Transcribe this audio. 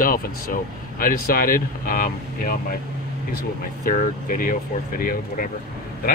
And so I decided, you know, this is what my third video, fourth video, whatever, that